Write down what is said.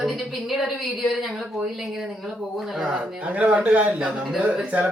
പിന്നീട് ഒരു വീഡിയോയിൽ ഞങ്ങൾ പോയില്ലെങ്കിൽ നിങ്ങൾ പോകുന്നല്ലേ പറഞ്ഞു. അങ്ങനെ പറഞ്ഞിട്ട് കാര്യമില്ല. നമ്മള് ചില.